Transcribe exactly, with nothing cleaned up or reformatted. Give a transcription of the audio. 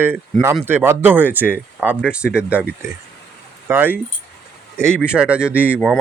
নামতে বাধ্য হয়েছে আপডেট সিটের দাবিতে। তাই এই বিষয়টা যদি।